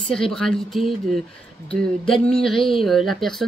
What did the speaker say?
Cérébralité, d'admirer la personne.